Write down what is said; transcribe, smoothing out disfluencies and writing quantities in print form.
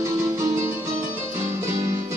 (no speech)